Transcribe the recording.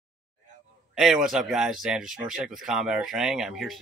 Hey, what's up, guys? It's Andrew Smircik with Combat Training. I'm here